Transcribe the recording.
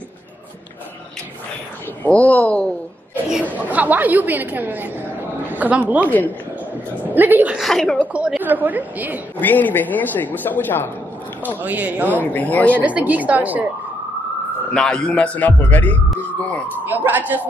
Oh. Why are you being a cameraman? Because I'm vlogging. Nigga, you not even recording. You recording? Yeah. We ain't even handshake. What's up with y'all? Oh yeah, yo. We ain't even handshake. Oh yeah, this the Geek Star shit. Nah, you messing up already? What you doing? Yo, bro, I just